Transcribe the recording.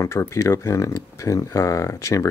Torpedo pin and pin chamber.